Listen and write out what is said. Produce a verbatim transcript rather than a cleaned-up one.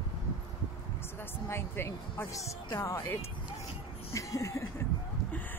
So that's the main thing I've started.